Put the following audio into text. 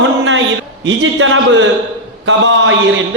இஜ்தனபு கபாயிர் என்று.